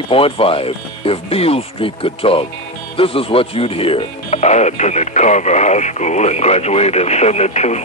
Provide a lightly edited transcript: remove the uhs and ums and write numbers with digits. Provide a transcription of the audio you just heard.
5. If Beale Street could talk, this is what you'd hear. I attended Carver High School and graduated in 72.